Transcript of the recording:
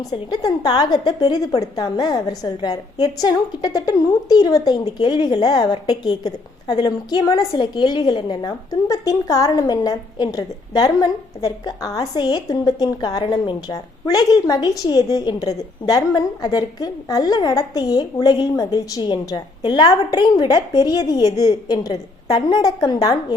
சொல்லிட்டு தன் தாகத்தை பெரிதுபடுத்தாம அவர் சொல்றாரு. எச்சனும் கிட்டத்தட்ட 125 கேள்விகளை அவர்கிட்ட கேக்குது. அதுல முக்கியமான சில கேள்விகள் என்னன்னா, துன்பத்தின் காரணம் என்ன என்றது. தர்மன் அதற்கு ஆசையே துன்பத்தின் காரணம் என்றார். உலகில் மகிழ்ச்சி எது என்றது. தர்மன் அதற்கு நல்ல நடத்தையே உலகில் மகிழ்ச்சி என்றார். எல்லாவற்றையும் விட பெரியது எது என்றது. தன்னடக்கம்தான்.